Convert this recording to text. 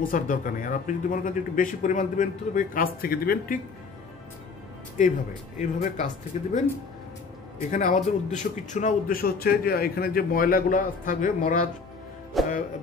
মোছার দরকার নেই। আর আপনি যদি মনে করেন যে একটু বেশি পরিমাণ দিবেন, তবে কাছ থেকে দিবেন, ঠিক এইভাবে এইভাবে কাছ থেকে দিবেন। এখানে আমাদের উদ্দেশ্য কিচ্ছু না, উদ্দেশ্য হচ্ছে যে এখানে যে ময়লাগুলো থাকবে, মরা।